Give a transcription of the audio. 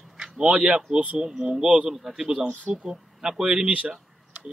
Moja, kuhusu mwongozo na taratibu za mfuko na kuelimisha.